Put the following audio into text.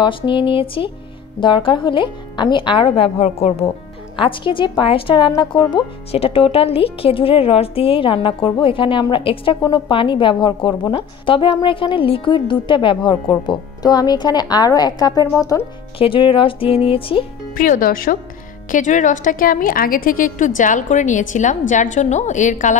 রস নিয়ে নিয়েছি, দরকার হলে আমি আরও ব্যবহার করব। আজকে যে পায়েসটা রান্না করব সেটা টোটালি খেজুরের রস দিয়েই রান্না করব। এখানে আমরা এক্সট্রা কোনো পানি ব্যবহার করব না, তবে আমরা এখানে লিকুইড দুধটা ব্যবহার করব। তো আমি এখানে আরও 1 কাপের মতন খেজুরের রস দিয়ে নিয়েছি। প্রিয় দর্শক, খেজুরের রসটাকে আমি আগে থেকে একটু জাল করে নিয়েছিলাম, যার জন্য এর কালার।